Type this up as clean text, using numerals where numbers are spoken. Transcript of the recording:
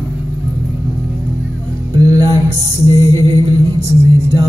Black snake leads me down.